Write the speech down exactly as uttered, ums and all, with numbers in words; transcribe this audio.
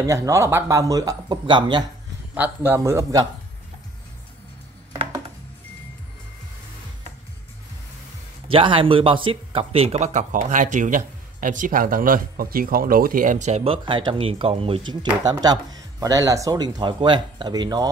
Nha. Nó là bát ba mươi úp gầm nha, bát ba mươi úp gầm. Giá hai mươi bao ship, cọc tiền các bác cọc khoảng hai triệu nha. Em ship hàng tận nơi, còn chuyển khoản đủ thì em sẽ bớt hai trăm nghìn còn mười chín triệu tám trăm. Và đây là số điện thoại của em, tại vì nó.